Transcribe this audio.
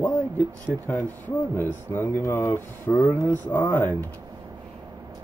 Why gibt's hier kein Furnace? Dann gehen wir mal Furnace ein.